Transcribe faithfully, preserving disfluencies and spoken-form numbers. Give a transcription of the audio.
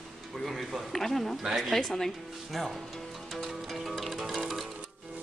What do you want me to play? I don't know. Maggie. Play something. No.